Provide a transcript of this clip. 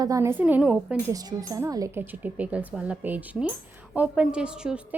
కదా అనేసి నేను ఓపెన్ చేసి చూసాను అలేఖ్య చిట్టి పికిల్స్ వాళ్ళ పేజ్ని. ఓపెన్ చేసి చూస్తే.